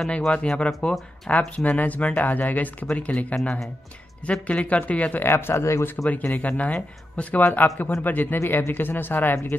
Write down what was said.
करने के बाद यहाँ पर आपको ऐप्स मैनेजमेंट आ जाएगा, इसके ऊपर ही क्लिक करना है। जैसे आप क्लिक करते हो या तो ऐप्स आ जाएगा, उसके ऊपर क्लिक करना है। उसके बाद आपके फ़ोन पर जितने भी एप्लीकेशन है सारा एप्लीकेशन।